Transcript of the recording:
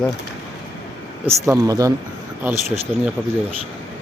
Islanmadan alışverişlerini yapabiliyorlar.